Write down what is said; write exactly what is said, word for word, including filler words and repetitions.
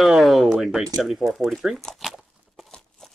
In break seventy-four forty-three.